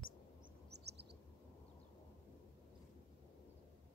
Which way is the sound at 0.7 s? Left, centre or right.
Right.